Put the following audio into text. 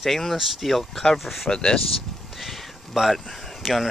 Stainless steel cover for this, but I'm gonna